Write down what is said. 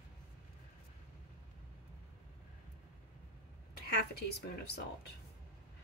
Half a teaspoon of salt.